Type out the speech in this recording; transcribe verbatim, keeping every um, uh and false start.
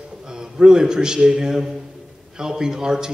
Uh, really appreciate him helping our team.